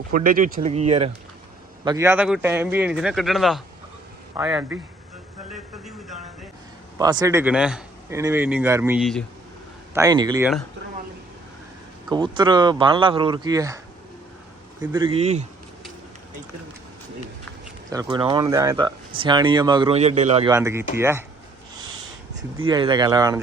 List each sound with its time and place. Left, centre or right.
0.1 s speech: right
1.8 s speech: centre
7.0 s speech: centre
9.9 s speech: centre
12.0 s speech: centre
14.8 s speech: centre
17.9 s speech: centre
20.6 s speech: centre
22.6 s speech: centre